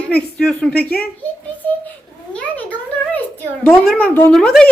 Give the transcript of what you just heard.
Gitmek istiyorsun peki? Hiçbir şey, yani dondurma istiyorum. Dondurma, dondurma da.